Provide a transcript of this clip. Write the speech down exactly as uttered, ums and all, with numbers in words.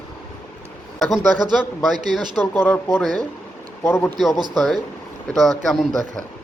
এখন দেখা যাক বাইকে ইনস্টল করার পরে পরবর্তী অবস্থায় এটা কেমন দেখায়।